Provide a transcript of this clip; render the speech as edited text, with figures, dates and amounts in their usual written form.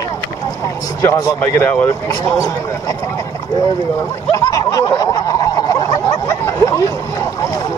John's like, make it out with her. There we go.